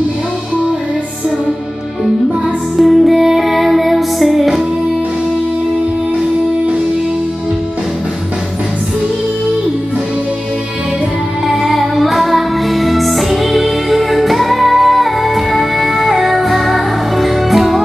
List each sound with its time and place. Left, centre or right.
2.8 s music: centre
11.4 s music: centre